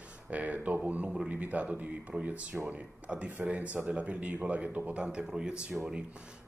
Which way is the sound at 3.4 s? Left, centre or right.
Right.